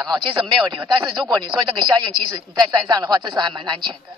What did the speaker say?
其实没有流，但是如果你说那个效应，其实你在山上的话，这是还蛮安全的。